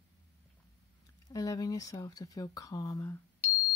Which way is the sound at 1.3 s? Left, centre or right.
Centre.